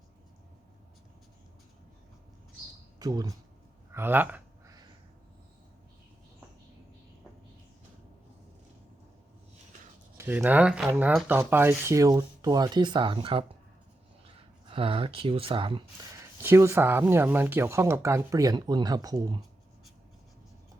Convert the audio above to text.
จูล เอาละ โอเคนะทันนะต่อไป Q ตัวที่ 3 ครับ หา Q3 Q3 เนี่ยมันเกี่ยวข้องกับการเปลี่ยนอุณหภูมิ